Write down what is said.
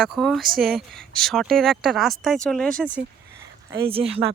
দেখো সে শর্টের একটা রাস্তায় চলে এসেছি। এই যে।